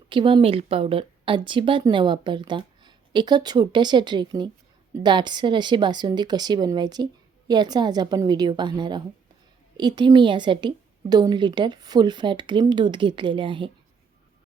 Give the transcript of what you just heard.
किंवा milk powder अजिबात न वापरता एका छोट्याशा ट्रिकनी दाटसर अशी बासुंदी कशी बनवायची याचा आज आपण व्हिडिओ पाहणार आहोत. इथे मी यासाठी 2 लिटर फुल फॅट क्रीम दूध घेतलेले आहे.